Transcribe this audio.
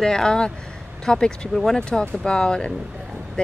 There are topics people want to talk about and